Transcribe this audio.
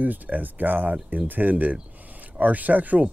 As God intended. Our sexual